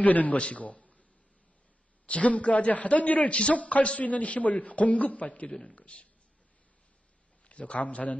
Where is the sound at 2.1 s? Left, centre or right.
Left.